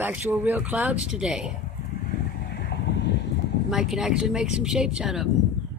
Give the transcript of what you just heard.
Actual real clouds today. Might can actually make some shapes out of them.